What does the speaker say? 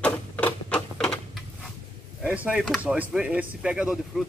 É isso aí, pessoal. Esse pegador de fruta.